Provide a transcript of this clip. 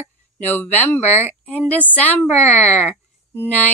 November, and December. Nice.